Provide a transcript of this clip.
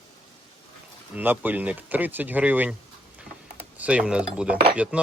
Напильник 30 гривень. Цей в нас буде 15.